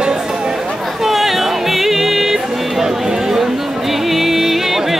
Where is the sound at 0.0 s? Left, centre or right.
Right.